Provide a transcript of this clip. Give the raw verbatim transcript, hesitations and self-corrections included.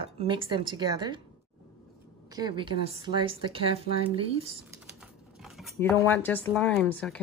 Mix them together. Okay, we're gonna slice the kaffir lime leaves. You don't want just limes, okay?